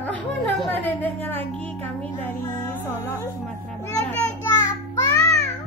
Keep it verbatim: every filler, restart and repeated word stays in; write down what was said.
Nama dedeknya lagi, kami dari Solok, Sumatera Barat.